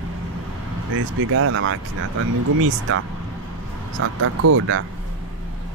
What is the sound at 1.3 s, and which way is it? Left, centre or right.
Speech, right.